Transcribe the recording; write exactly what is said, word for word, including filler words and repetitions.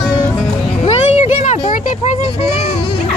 Really? You're getting my birthday present from there?